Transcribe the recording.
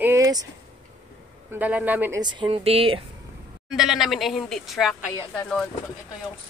Ang dala namin ay hindi truck, kaya ganon. So, ito yung